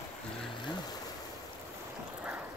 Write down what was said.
No.